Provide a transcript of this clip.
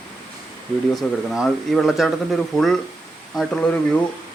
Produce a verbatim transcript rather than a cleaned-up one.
വീഡിയോസൊക്കെ എടുക്കുന്നത്. ആ ഈ വെള്ളച്ചാട്ടത്തിന്റെ ഒരു ഫുൾ ആയിട്ടുള്ളൊരു വ്യൂ.